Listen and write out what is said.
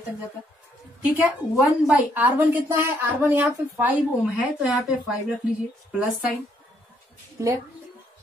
तक जाता है, ठीक है। 1 बाई R1 कितना है, R1 यहाँ पे 5 ओम है, तो यहाँ पे 5 रख लीजिए, plus sign, clear.